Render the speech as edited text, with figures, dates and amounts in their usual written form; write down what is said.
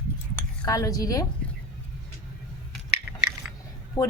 কালো জিরে।